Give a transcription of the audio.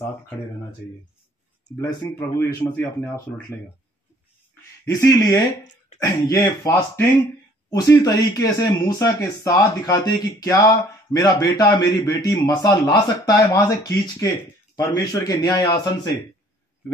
साथ खड़े रहना चाहिए। ब्लेसिंग प्रभु यीशु मसीह अपने आप सुलट लेगा। इसीलिए ये फास्टिंग उसी तरीके से मूसा के साथ दिखाते हैं कि क्या मेरा बेटा, मेरी बेटी मसा ला सकता है वहां से खींच के परमेश्वर के न्याय आसन से।